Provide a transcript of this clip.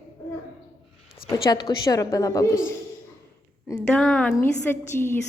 Спочатку що робила бабуся? Да, міса тісто.